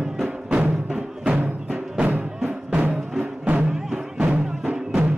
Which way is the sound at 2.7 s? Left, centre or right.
Right.